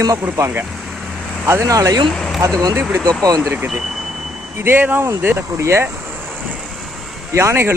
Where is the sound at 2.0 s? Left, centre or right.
Centre.